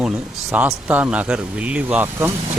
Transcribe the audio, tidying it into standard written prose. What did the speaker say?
3, Sastha Nagar, Villivakkam,